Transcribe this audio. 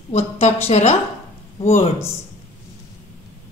ಒತ್ತಕ್ಷರ words.